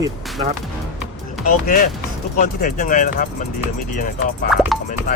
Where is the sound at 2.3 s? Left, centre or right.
Centre.